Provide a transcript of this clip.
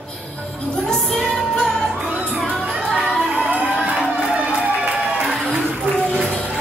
I'm gonna send a flood, gonna drown them out.